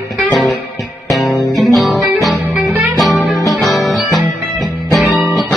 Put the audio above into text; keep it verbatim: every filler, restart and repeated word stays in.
(no speech)